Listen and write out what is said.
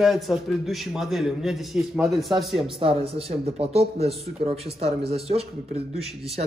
От предыдущей модели. У меня здесь есть модель совсем старая, совсем допотопная, с супер вообще старыми застежками, предыдущий 10.